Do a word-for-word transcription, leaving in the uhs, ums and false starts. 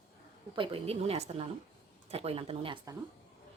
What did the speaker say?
ఉప్పు అయిపోయింది, నూనె వేస్తున్నాను. సరిపోయినంత నూనె వేస్తాను.